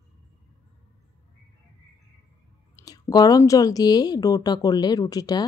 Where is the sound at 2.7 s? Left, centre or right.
Centre.